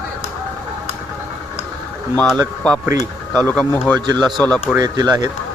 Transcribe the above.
मालक पापरी, तालुका मोहोळ, जिल्हा सोलापूर येथील आहेत.